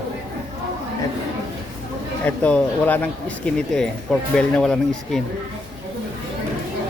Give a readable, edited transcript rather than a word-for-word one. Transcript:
Ito, wala nang skin ito eh. Pork belly na wala nang skin.